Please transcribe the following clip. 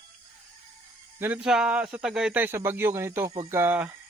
Ganito sa Tagaytay, sa Baguio, ganito pagka.